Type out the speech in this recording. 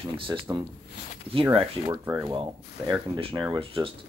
System. The heater actually worked very well. The air conditioner was just